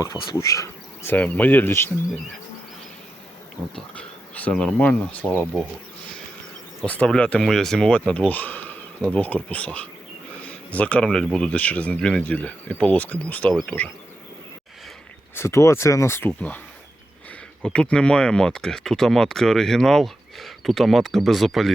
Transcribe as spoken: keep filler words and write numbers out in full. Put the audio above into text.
Бакфаст лучше. Це моє личне мнение. Отак. Все нормально, слава Богу. Оставлятиму я зимувати на двох, на двох корпусах. Закармлять буду десь через дві неділі. І полоски буду ставити теж. Ситуація наступна. Отут немає матки. Тут матка оригінал, тут матка без опалітки.